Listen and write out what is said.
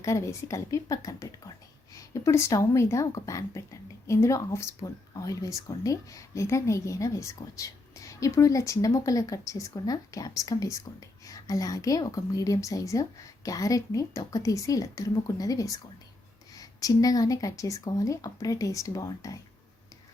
జీలకర్ర వేసి కలిపి పక్కన పెట్టుకోండి. ఇప్పుడు స్టవ్ మీద ఒక ప్యాన్ పెట్టండి. ఇందులో half spoon oil వేసుకోండి, లేదా నెయ్యి అయినా వేసుకోవచ్చు. ఇప్పుడు ఇలా చిన్న ముక్కలు కట్ చేసుకున్న క్యాప్సికమ్ వేసుకోండి. అలాగే ఒక మీడియం సైజు క్యారెట్ని తొక్క తీసి ఇలా తురుముకున్నది వేసుకోండి. చిన్నగానే కట్ చేసుకోవాలి, అప్పుడే టేస్ట్ బాగుంటాయి.